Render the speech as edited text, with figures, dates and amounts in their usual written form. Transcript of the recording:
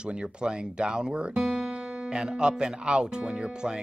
When you're playing downward, and up and out when you're playing.